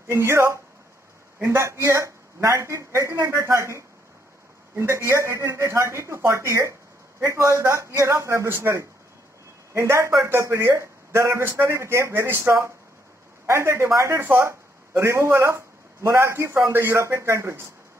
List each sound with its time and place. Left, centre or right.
0.1 s a man's voice: right
2.5 s a man's voice: right
9.8 s a man's voice: right